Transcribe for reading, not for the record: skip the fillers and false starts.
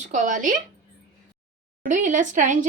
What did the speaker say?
ఉంచుకోవాలి. ఇప్పుడు ఇలా స్ట్రైన్.